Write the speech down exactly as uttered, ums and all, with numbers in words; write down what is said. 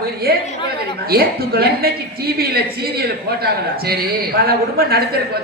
ஏன் தூங்கல தெரியுமா? ஏன் தூங்கல? என்னைக்கு டிவியில சீரியல் போட்டாங்களா? சரி. பல குடும்பம் நடுத்தருக்கு.